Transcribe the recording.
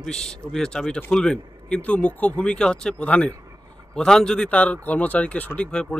অফিসের চাবিটা খুলবেন, কিন্তু মুখ্য ভূমিকা হচ্ছে প্রধানের। প্রধান যদি তার কর্মচারীকে সঠিকভাবে